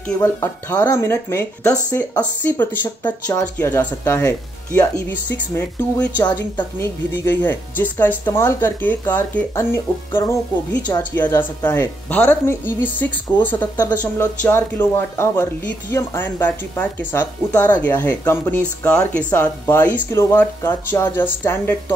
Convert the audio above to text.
केवल 18 मिनट में 10 से 80% तक चार्ज किया जा सकता है। किया EV6 में two way charging तकनीक भी दी गई है, जिसका इस्तेमाल करके कार के अन्य उपकरणों को भी चार्ज किया जा सकता है। भारत में EV6 को 77.4 kilowatt hour lithium ion battery pack के साथ उतारा गया है। कंपनी इस कार के साथ 22 किलोवाट का चार्जर स्टैंडर्ड।